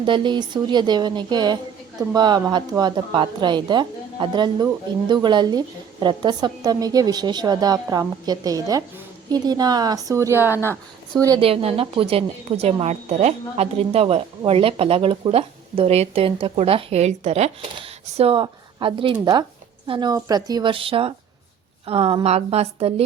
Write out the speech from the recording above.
ದಲ್ಲಿ ಸೂರ್ಯದೇವನಿಗೆ ತುಂಬ ಮಹತ್ವವಾದ ಪಾತ್ರ ಇದೆ. ಅದರಲ್ಲೂ ಹಿಂದೂಗಳಲ್ಲಿ ರಥಸಪ್ತಮಿಗೆ ವಿಶೇಷವಾದ ಪ್ರಾಮುಖ್ಯತೆ ಇದೆ. ಈ ದಿನ ಸೂರ್ಯದೇವನನ್ನು ಪೂಜೆ ಮಾಡ್ತಾರೆ. ಅದರಿಂದ ಒಳ್ಳೆಯ ಫಲಗಳು ಕೂಡ ದೊರೆಯುತ್ತೆ ಅಂತ ಕೂಡ ಹೇಳ್ತಾರೆ. ಸೊ ಅದರಿಂದ ನಾನು ಪ್ರತಿ ವರ್ಷ ಮಾಘ ಮಾಸದಲ್ಲಿ.